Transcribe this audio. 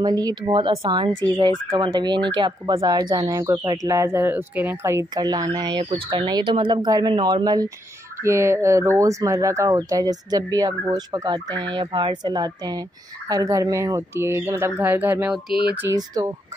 ये तो बहुत आसान चीज़ है, इसका मतलब ये नहीं कि आपको बाज़ार जाना है, कोई फर्टिलाइज़र उसके लिए ख़रीद कर लाना है या कुछ करना है। ये तो मतलब घर में नॉर्मल ये रोज़मर्रा का होता है। जैसे जब भी आप गोश्त पकाते हैं या बाहर से लाते हैं, हर घर में होती है ये, मतलब घर घर में होती है ये चीज़। तो।